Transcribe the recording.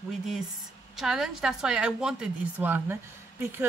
with this challenge. That's why I wanted this one, because